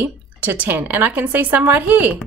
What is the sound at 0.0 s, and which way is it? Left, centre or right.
Speech, right.